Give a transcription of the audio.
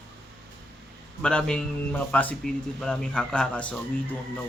Maraming mga possibilities, maraming haka-haka, so we don't know.